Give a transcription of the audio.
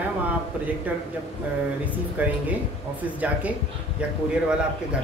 वहाँ आप प्रोजेक्टर जब रिसीव करेंगे ऑफिस जाके या कुरियर वाला आपके घर।